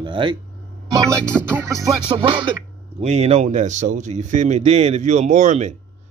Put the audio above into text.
All right? My Lexus Cooper's flex surrounded. We ain't on that, soldier. You feel me? Then if you're a Mormon,